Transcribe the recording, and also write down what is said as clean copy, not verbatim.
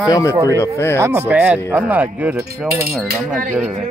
Film it through the fence. I'm not good at filming, or I'm not good at it.